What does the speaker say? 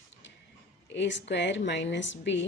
A square minus B.